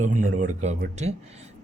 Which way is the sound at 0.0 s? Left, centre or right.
Right.